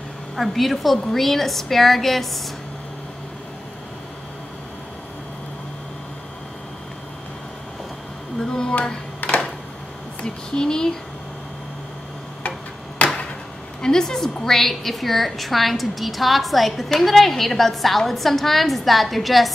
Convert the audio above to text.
Our beautiful green asparagus. A little more zucchini. And this is great if you're trying to detox. Like, the thing that I hate about salads sometimes is that they're just